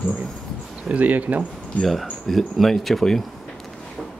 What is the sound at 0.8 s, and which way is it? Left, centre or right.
Speech, right.